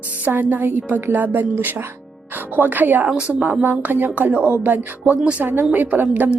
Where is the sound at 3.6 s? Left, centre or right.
Right.